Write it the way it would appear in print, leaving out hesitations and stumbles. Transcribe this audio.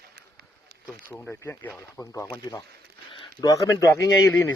ต้นสูงได้เพียงเอวละเบิ่งดอกมันพี่น้อง ดอกก็เป็นดอกใหญ่ๆอีหลีนี่